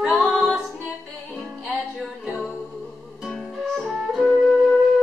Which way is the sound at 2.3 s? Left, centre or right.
Centre.